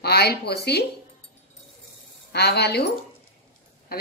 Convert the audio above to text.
Oil పోసి ఆవాలు అవి.